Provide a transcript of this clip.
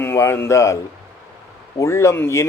வாழ்ந்தால் உள்ளம்.